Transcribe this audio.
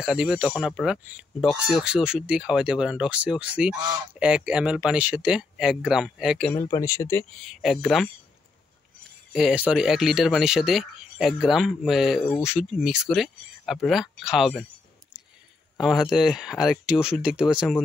দেখা দিবে, তখন আপনারা ডক্সিঅক্সি ওষুধ দিয়ে খাওয়াইতে পারেন। ডক্সিঅক্সি 1 ml পানির সাথে 1 গ্রাম, 1 ml পানির সাথে 1 গ্রাম, সরি 1 লিটার পানির সাথে 1 গ্রাম ওষুধ মিক্স করে আপনারা খাওয়াবেন। আমার হাতে আরেকটি ওষুধ দেখতে পাচ্ছেন।